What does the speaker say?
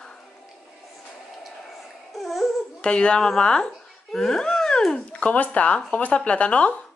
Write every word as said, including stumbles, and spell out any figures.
¿Te ayuda mamá? Mm, ¿Cómo está? ¿Cómo está el plátano?